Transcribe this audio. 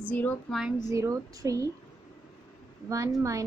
0.03 1 minus.